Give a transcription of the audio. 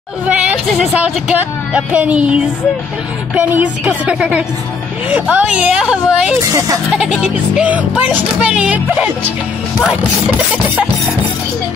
Vance, this is how to cut the pennies. Pennies cutters. Oh yeah, boy. Pennies. Punch the penny. Punch. Punch.